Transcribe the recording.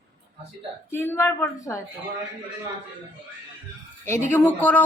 তিনবার পড়তে হয় তো। এইদিকে মুখ করো।